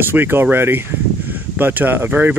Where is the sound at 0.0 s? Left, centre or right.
Right.